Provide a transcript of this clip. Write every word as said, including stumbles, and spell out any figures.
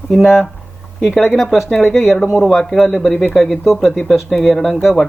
ಇನ್ನು ಈ ಕೆಳಗಿನ ಪ್ರಶ್ನೆಗಳಿಗೆ ಎರಡು ಮೂರು ವಾಕ್ಯಗಳಲ್ಲಿ ಬರಿಬೇಕಾಗಿತ್ತು. ಪ್ರತಿ ಪ್ರಶ್ನೆಗೆ ಎರಡು ಅಂಕ.